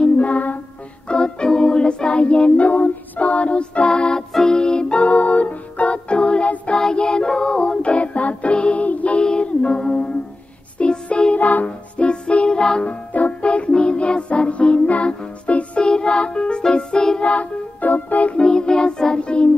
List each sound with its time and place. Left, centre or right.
0.0 s music: left
1.0 s music: left
4.3 s music: centre
4.6 s music: centre
5.0 s music: left
9.2 s music: left
11.3 s music: left
11.6 s music: left
13.1 s music: left
17.2 s music: left
17.7 s organ: left
18.3 s music: left